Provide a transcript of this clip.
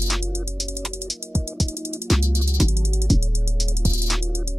(no speech)